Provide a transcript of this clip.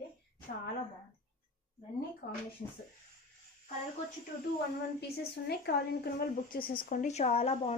చాలా బాగుంది. ఇవన్నీ కాంబినేషన్స్. కలర్కి వచ్చి 2 2 1 1 పీసెస్ ఉన్నాయి. కావాలనుకున్న వాళ్ళు బుక్ చేసేసుకోండి, చాలా బాగుంది.